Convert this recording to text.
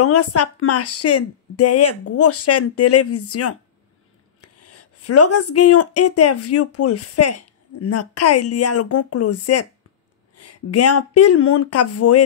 Florence ap mache dèyè gwo chèn televizyon. Florence gen yon entèvyou pou l fè nan kay li al gon klozèt. Gen anpil moun k ap voye.